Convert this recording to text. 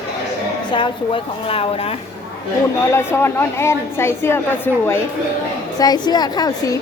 สาวสวยของเรานะ หุ่นอรชรอ้อนแอน ใส่เสื้อก็สวย ใส่เสื้อเข้าสี